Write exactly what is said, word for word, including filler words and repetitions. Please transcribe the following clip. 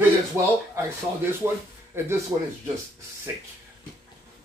Good as well. I saw this one, and this one is just sick.